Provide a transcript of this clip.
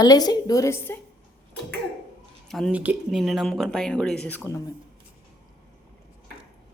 మళ్ళీ డోర్ వేస్తే అందుకే నిన్ను నమ్ముకొని పైన కూడా వేసేసుకున్నాం మేము.